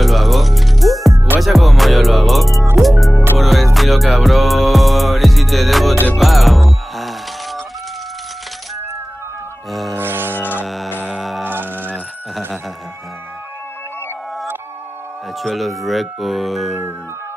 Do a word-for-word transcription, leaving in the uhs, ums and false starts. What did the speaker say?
Lo hago. Guacha como yo lo hago. Puro estilo cabrón. Y si te debo te pago. Ah. Ah. Hachuelos Records.